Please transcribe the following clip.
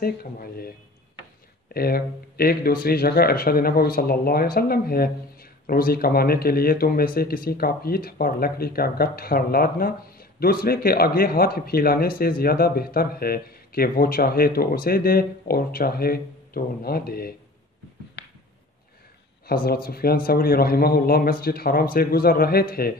कमाइए। एक दूसरी जगह इरशाद नबवी सल्लल्लाहु अलैहि वसल्लम है, रोज़ी कमाने के लिए तुम में से किसी का पीठ पर लकड़ी का गट्ठर लादना दूसरे के आगे हाथ फैलाने से ज़्यादा बेहतर है कि वो चाहे तो उसे दे और चाहे तो ना दे। हज़रत सुफियान सौरी रहिमहुल्लाह मस्जिद हराम से गुज़र रहे थे।